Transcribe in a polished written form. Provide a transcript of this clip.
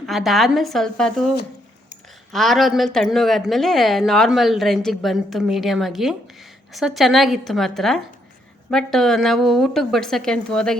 ಅದಾದಮೇಲೆ ಸ್ವಲ್ಪ ಅದು ಆರೋದ್ಮೇಲೆ, ತಣ್ಣಗಾದ್ಮೇಲೆ ನಾರ್ಮಲ್ ರೇಂಜಿಗೆ ಬಂತು, ಮೀಡಿಯಮಾಗಿ. ಸೊ ಚೆನ್ನಾಗಿತ್ತು ಮಾತ್ರ. ಬಟ್ ನಾವು ಊಟಕ್ಕೆ ಬಡ್ಸೋಕ್ಕೆ ಅಂತ ಹೋದಾಗ.